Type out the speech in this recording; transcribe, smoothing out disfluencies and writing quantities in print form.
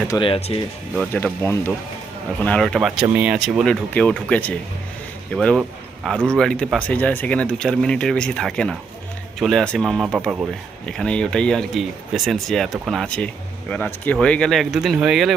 ভেতরে আছে, দরজাটা বন্ধ। এখন আরও একটা বাচ্চা মেয়ে আছে বলে ঢুকেও ঢুকেছে। এবারেও আরুর বাড়িতে পাশে যায়, সেখানে 2-4 মিনিটের বেশি থাকে না, চলে আসে মামা পাপা করে। এখানে ওটাই আর কি পেশেন্স যে এতক্ষণ আছে। এবার আজকে হয়ে গেলে, এক দুদিন হয়ে গেলে।